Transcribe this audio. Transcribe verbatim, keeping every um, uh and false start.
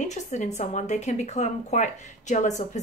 Interested in someone, they can become quite jealous or